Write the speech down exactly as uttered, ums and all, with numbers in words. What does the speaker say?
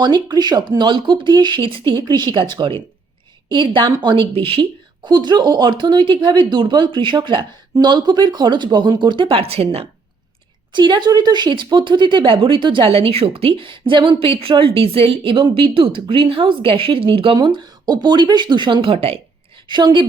অনেক কৃষক নলকূপ দিয়ে সেচ দিয়ে কৃষিকাজ করেন। এর দাম অনেক বেশি। ক্ষুদ্র ও অর্থনৈতিকভাবে দুর্বল কৃষকরা নলকূপের খরচ বহন করতে পারছেন না। চিরাচরিত সেচ পদ্ধতিতে ব্যবহৃত জ্বালানি শক্তি যেমন পেট্রোল, ডিজেল এবং বিদ্যুৎ গ্রিনহাউস গ্যাসের নির্গমন ও পরিবেশ দূষণ ঘটায়। সঙ্গে।